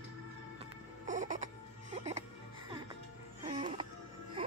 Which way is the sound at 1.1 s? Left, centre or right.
Right.